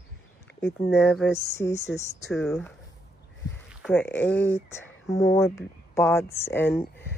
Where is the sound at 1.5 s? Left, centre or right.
Centre.